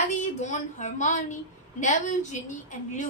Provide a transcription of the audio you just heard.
Harry, Ron, Hermione, Neville, Ginny and Lupin.